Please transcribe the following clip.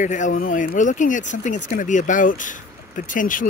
To Illinois, and we're looking at something that's going to be about potentially.